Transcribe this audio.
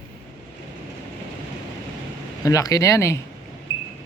Ang laki na yan eh.